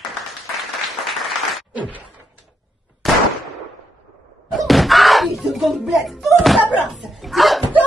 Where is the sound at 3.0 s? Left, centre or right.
Centre.